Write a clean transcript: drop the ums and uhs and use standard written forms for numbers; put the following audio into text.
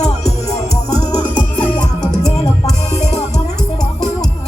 สัญญาผมแค่ลงไปเสียบอกว่านะเสียบอกว่า